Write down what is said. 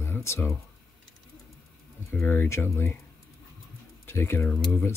That, so very gently take it and remove it.